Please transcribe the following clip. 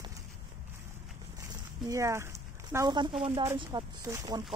Ja, nou we gaan gewoon daarin, schat. Zo gewoon.